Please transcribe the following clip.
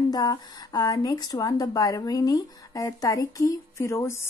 The next one, the Barani Tarikh-i Firoz.